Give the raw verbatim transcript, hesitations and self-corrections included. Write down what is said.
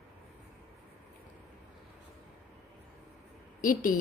It.